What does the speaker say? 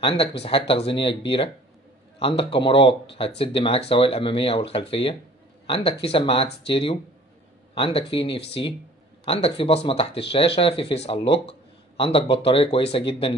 عندك مساحات تخزينية كبيرة، عندك كاميرات هتسد معاك سواء الأمامية أو الخلفية، عندك في سماعات ستيريو، عندك في NFC، عندك في بصمة تحت الشاشة، في face unlock، عندك بطارية كويسة جدا.